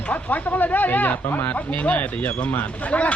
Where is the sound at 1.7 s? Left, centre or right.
Left.